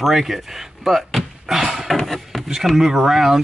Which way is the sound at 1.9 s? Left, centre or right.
Centre.